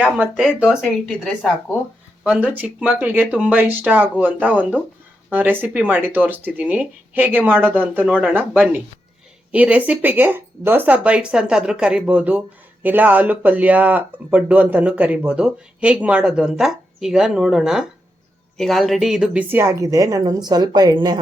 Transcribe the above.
ಮತ್ತು ದೋಸೆ ಹಿಟ್ಟಿದ್ರೆ ಸಾಕು. ಒಂದು ಚಿಕ್ಕ ಮಕ್ಕಳಿಗೆ ತುಂಬ ಇಷ್ಟ ಆಗುವಂಥ ಒಂದು ರೆಸಿಪಿ ಮಾಡಿ ತೋರಿಸ್ತಿದ್ದೀನಿ. ಹೇಗೆ ಮಾಡೋದು ಅಂತ ನೋಡೋಣ ಬನ್ನಿ. ಈ ರೆಸಿಪಿಗೆ ದೋಸೆ ಬೈಟ್ಸ್ ಅಂತಾದರೂ ಕರಿಬೋದು, ಇಲ್ಲ ಆಲೂ ಪಲ್ಯ ಪಡ್ಡು ಅಂತಲೂ ಕರಿಬೋದು. ಹೇಗೆ ಮಾಡೋದು ಅಂತ ಈಗ ನೋಡೋಣ. ಈಗ ಆಲ್ರೆಡಿ ಇದು ಬಿಸಿ ಆಗಿದೆ. ನಾನೊಂದು ಸ್ವಲ್ಪ ಎಣ್ಣೆ.